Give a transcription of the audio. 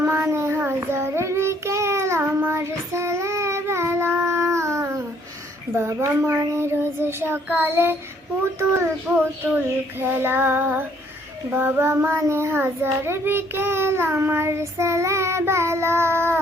মানে হাজার বিকেল আমার ছেলেবেলা, বাবা মানে রোজ সকালে পুতুল পুতুল খেলা। বাবা মানে হাজার বিকেল আমার ছেলেবেলা।